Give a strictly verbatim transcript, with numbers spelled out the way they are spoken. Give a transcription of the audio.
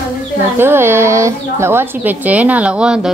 Là thứ là qua chỉ bị chế nè là qua.